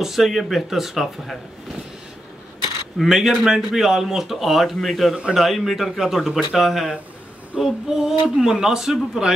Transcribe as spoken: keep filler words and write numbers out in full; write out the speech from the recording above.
उससे ये बेहतर स्टफ है। मेजरमेंट भी आलमोस्ट आठ मीटर, अढ़ाई मीटर का तो दुपट्टा है, तो बहुत मुनासिब प्राइस।